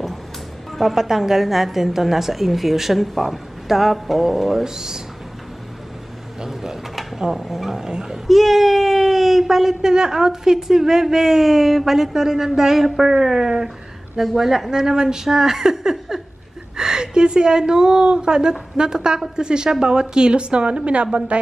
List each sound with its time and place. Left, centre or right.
0.9 s speech: centre
4.6 s a woman's voice: centre
6.4 s speech: centre
7.8 s a woman's voice: centre
8.3 s speech: centre
14.7 s a woman's voice: right
15.2 s a woman's voice: centre; by 21.4 s right